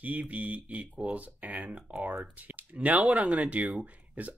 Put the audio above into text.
PV equals nRT. Now what I'm going to do is